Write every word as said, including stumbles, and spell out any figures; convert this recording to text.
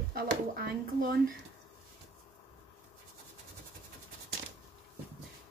A little angle on.